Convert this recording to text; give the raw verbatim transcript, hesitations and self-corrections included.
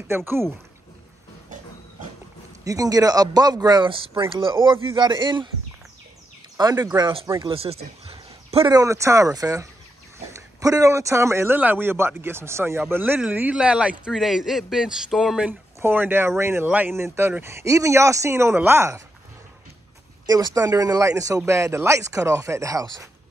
Them cool. You can get an above ground sprinkler, or if you got an in underground sprinkler system, put it on the timer, fam. Put it on the timer. It looked like we about to get some sun, y'all. But literally, these last like three days, it been storming, pouring down rain and lightning and thunder. Even y'all seen on the live, it was thundering and lightning so bad the lights cut off at the house.